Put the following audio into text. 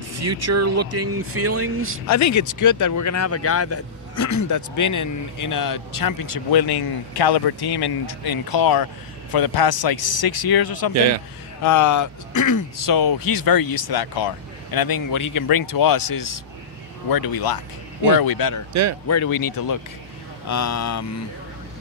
Future-looking feelings? I think it's good that we're going to have a guy that's been in a championship-winning caliber team in car for the past like 6 years or something. So he's very used to that car. And I think what he can bring to us is, where do we lack? Where are we better? Where do we need to look?